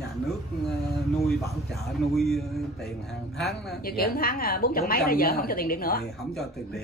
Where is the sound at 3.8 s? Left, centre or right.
Left.